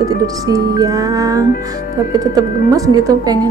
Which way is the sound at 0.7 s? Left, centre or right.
Centre.